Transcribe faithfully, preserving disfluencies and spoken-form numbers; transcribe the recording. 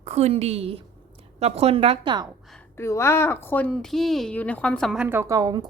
คืนดี กับคนรักเก่า หรือว่าคนที่อยู่ในความสัมพันธ์เก่าๆของ